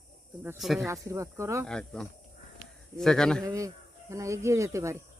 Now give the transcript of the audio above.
তোমরা সবাই আশীর্বাদ করো। একদম। সেখানে যেন এগিয়ে যেতে পারি।